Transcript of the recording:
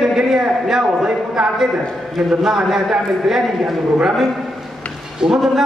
Ganglia لها وظائف متعددة، من ضمنها انها تعمل planning and programming، ومن ضمنها.